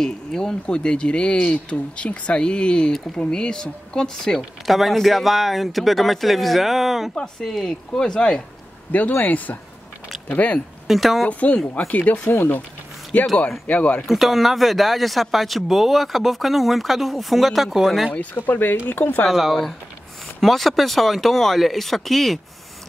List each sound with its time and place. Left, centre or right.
0.0 s speech: centre
4.4 s speech: centre
7.2 s speech: centre
9.2 s speech: left
10.9 s speech: centre
11.2 s speech: left
13.1 s speech: left
14.0 s speech: centre
18.3 s speech: left
19.2 s speech: centre